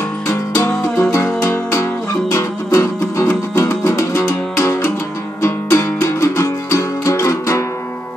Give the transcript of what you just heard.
Whoa.